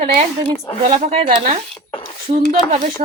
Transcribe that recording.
একদমই দলা পাকায় যায় না, সুন্দরভাবে।